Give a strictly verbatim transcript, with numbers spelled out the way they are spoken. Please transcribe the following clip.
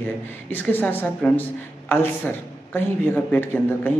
है। इसके साथ साथ फ्रेंड्स अल्सर, कहीं भी अगर पेट के अंदर कहीं।